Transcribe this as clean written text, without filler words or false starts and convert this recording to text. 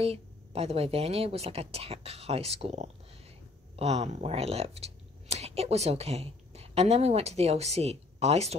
By the way, Vanier was like a tech high school where I lived. It was okay. And then we went to the OC. I stole.